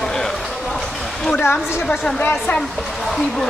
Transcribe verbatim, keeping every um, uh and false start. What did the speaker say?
Oh, da haben sich aber schon, there are some people.